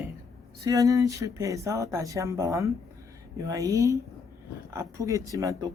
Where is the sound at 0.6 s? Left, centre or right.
Centre.